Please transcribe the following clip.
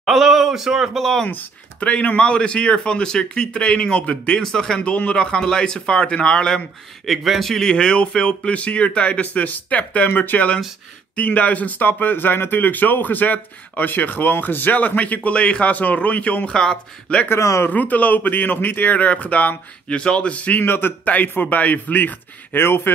Hallo Zorgbalans! Trainer Maurits hier van de circuittraining op de dinsdag en donderdag aan de Leidse Vaart in Haarlem. Ik wens jullie heel veel plezier tijdens de Steptember Challenge. 10.000 stappen zijn natuurlijk zo gezet als je gewoon gezellig met je collega's een rondje omgaat. Lekker een route lopen die je nog niet eerder hebt gedaan. Je zal dus zien dat de tijd voorbij vliegt. Heel veel.